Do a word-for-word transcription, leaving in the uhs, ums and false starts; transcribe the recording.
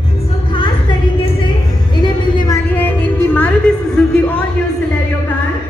सो खास तरीके से इन्हें मिलने वाली है इनकी Maruti Suzuki all new Celerio car.